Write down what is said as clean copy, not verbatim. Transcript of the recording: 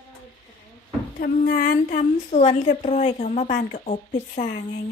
ทำงานทำสวนเรียบร้อย เข้ามาบ้านก็อบพิซซ่า